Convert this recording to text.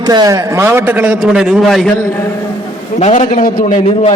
மாவட்ட கழகத்தினுடைய நிர்வாகிகள், நகர கழகத்தினுடைய நிர்வாகிகள்.